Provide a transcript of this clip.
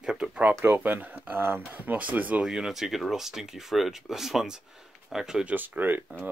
Kept it propped open. Most of these little units, you get a real stinky fridge, but this one's actually just great.